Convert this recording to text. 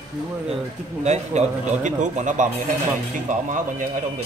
Đấy, chỗ chích thuốc mà nó bầm như thế này chứng tỏ máu bệnh nhân ở trong tình.